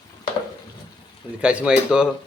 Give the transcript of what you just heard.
ఇది కసిమైతో.